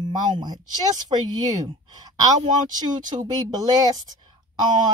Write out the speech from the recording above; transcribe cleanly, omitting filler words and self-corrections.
Moma, just for you. I want you to be blessed on.